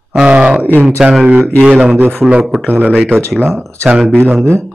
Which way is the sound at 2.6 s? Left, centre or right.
Right.